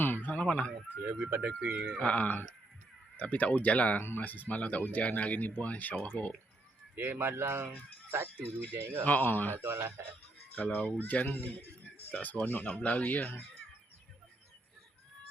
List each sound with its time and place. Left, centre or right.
0.0 s a sound: left
0.3 s a sound: left
1.0 s speech: right
2.0 s speech: left
4.0 s speech: left
6.9 s speech: right
9.0 s speech: left
9.5 s speech: right
10.5 s speech: left